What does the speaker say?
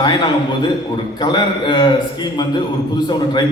Join ஆகும்போது ஒரு colour scheme வந்து ஒரு புதுசாக ஒன்று ட்ரை.